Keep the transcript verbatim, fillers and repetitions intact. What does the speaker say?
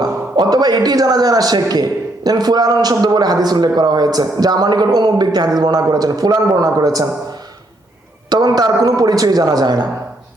অথবা এটি জানা যায় না সে কে। যেমন ফুলান শব্দ বলে হাদিস উল্লেখ করা হয়েছে যে আমার নিকট অমুক ব্যক্তি হাদিস বর্ণনা করেছেন, ফুলান বর্ণনা করেছেন, তখন তার কোনো পরিচয় জানা যায় না।